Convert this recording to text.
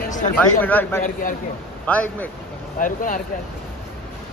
भाई एक मिनट, भाई भाई भाई एक मिनट। भाई रुको ना, आरके।